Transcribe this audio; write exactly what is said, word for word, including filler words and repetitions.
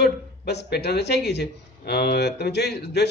Good, બસ pattern રચાઈ ગઈ છે. તમે જોઈ જોઈ.